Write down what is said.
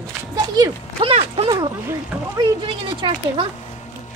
Is that you? Come out, come out. What were you doing in the trash can, huh?